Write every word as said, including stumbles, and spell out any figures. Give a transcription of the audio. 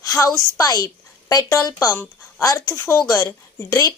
Hose pipe, petrol pump, earth fogger, drip.